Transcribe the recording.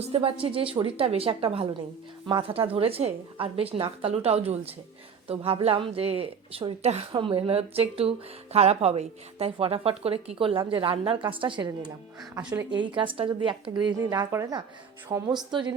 বুঝতে পারছি যে শরীরটা বেশ একটা ভালো নেই, মাথাটা ধরেছে আর বেশ নাকতালুটাও জ্বলছে। তো ভাবলাম যে শরীরটা মনে হচ্ছে একটু খারাপ হবেই, তাই ফটাফট করে কি করলাম যে রান্নার কাজটা সেরে নিলাম। আসলে এই কাজটা যদি একটা গৃহিণী না করে না, সমস্ত জিনিস।